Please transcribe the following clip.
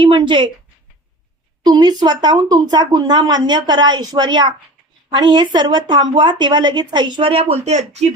म्हणजे तुम्ही स्वतःहून तुमचा गुन्हा मान्य करा ऐश्वर्या आणि हे सर्व थांबवा. तेव्हा लगेच ऐश्वर्या बोलते, अजिबात.